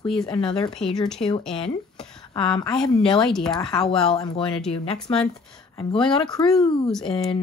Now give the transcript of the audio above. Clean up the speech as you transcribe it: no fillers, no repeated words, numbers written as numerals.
Squeeze another page or two in. I have no idea how well I'm going to do next month. I'm going on a cruise in